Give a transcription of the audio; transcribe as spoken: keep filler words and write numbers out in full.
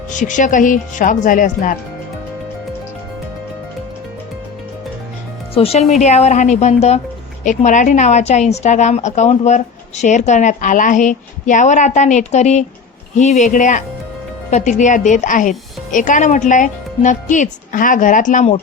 शिक्षकही शॉक झाले असणार. सोशल मीडियावर हा निबंध एक मराठी नावाच्या इंस्टाग्राम अकाउंटवर शेअर करण्यात आला आहे. यावर आता नेटकरी ही वेगळ्या प्रतिक्रिया देत आहेत. एकानं म्हटलंय, नक्कीच हा घरातला मोठा.